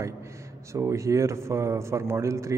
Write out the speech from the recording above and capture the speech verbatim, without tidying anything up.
So here for, for module three.